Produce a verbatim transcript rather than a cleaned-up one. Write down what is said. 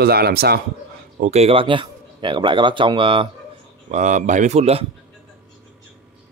Ra làm sao. Ok các bác nhé. Hẹn gặp lại các bác trong uh, uh, bảy mươi phút nữa.